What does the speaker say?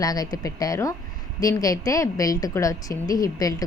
లాగా అయితే పెట్టారు. దీనికైతే బెల్ట్ కూడా వచ్చింది, హిప్ బెల్ట్.